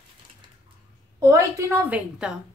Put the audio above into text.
8,90.